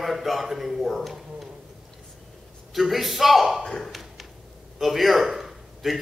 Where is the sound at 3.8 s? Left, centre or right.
Centre.